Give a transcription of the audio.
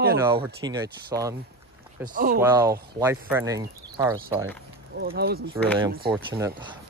You know, her teenage son is, well, life-threatening parasite. Oh, that was It's really unfortunate.